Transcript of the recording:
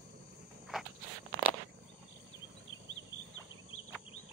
(no speech)